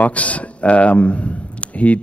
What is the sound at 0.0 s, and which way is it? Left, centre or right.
Speech, left.